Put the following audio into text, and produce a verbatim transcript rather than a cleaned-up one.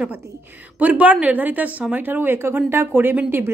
ରାଷ୍ଟ୍ରପତି। ପୂର୍ବ ନିର୍ଦ୍ଧାରିତ ସମୟଠାରୁ ଏକ ଘଣ୍ଟା କୋଡ଼ିଏ ମିନିଟ୍।